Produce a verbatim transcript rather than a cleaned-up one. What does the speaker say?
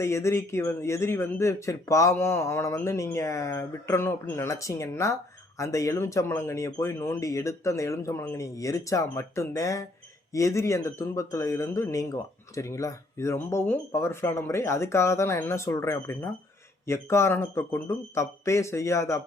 எதிரிக்கு வந்து எதிரி வந்து சரி பாவம் அவனை வந்து நீங்கள் விட்டுறணும் அப்படின்னு நினச்சிங்கன்னா அந்த எலுமிச்சம்பழங்கனியை போய் நோண்டி எடுத்து அந்த எலுமிச்சம்பழங்கனியை எரிச்சா மட்டும்தான் எதிரி அந்த துன்பத்தில் இருந்து நீங்குவான். சரிங்களா? இது ரொம்பவும் பவர்ஃபுல்லான முறை. அதுக்காக தான் நான் என்ன சொல்கிறேன் அப்படின்னா, எக்காரணத்தை கொண்டும் தப்பே செய்யாத.